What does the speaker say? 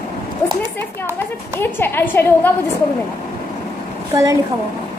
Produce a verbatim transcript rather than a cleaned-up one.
उसमें सिर्फ क्या होगा, सिर्फ एक आई शेडो होगा, वो जिसको भी मिला। कलर लिखा हुआ होगा।